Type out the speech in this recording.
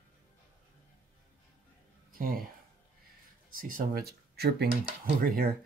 Okay, see some of it's dripping over here.